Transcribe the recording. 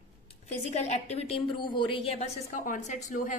Physical activity improve हो रही है, बस इसका ऑनसेट स्लो है।